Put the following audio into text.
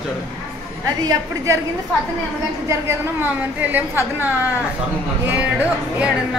అది ఎప్పుడు జరిగింది? పొద్దున ఎన్ని గంటలు జరిగేదనో మా అంటే లేం, పొద్దున 7, 7:30.